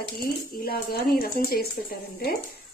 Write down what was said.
ఇలా కానీ రసం చేసి పెట్టారంటే.